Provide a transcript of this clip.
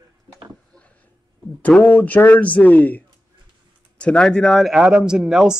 Dual jersey to 99, Adams and Nelson.